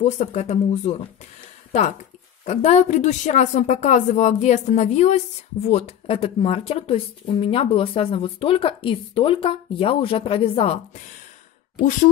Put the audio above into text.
к этому узору. Так, когда я в предыдущий раз вам показывала, где я остановилась, вот этот маркер, то есть у меня было связано вот столько и столько я уже провязала. Ушло.